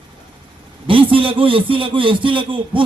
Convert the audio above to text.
బీసీలకు, ఎస్సీలకు, ఎస్టీలకు భూ